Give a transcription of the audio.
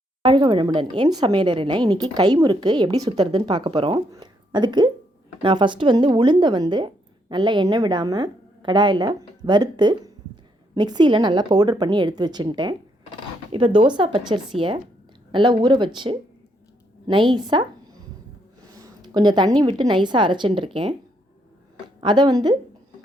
வாழ்க வளமுடன். என் சமையலறையில் இன்றைக்கி கைமுறுக்கு எப்படி சுற்றுறதுன்னு பார்க்க போகிறோம். அதுக்கு நான் ஃபஸ்ட்டு வந்து உளுந்தை வந்து நல்லா எண்ணெய் விடாமல் கடாயில் வறுத்து மிக்சியில் நல்லா பவுடர் பண்ணி எடுத்து வச்சுட்டேன். இப்போ தோசை பச்சரிசியை நல்லா ஊற வச்சு நைஸாக கொஞ்சம் தண்ணி விட்டு நைஸாக அரைச்சின்ட்டுருக்கேன். அதை வந்து.